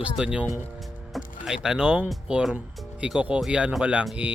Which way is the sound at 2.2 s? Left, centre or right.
Centre.